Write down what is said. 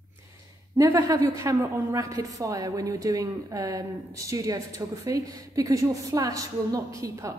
Never have your camera on rapid fire when you're doing studio photography, because your flash will not keep up.